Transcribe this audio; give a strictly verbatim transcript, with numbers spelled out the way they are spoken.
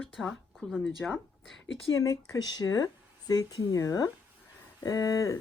Yumurta kullanacağım. iki yemek kaşığı zeytinyağı. Ee,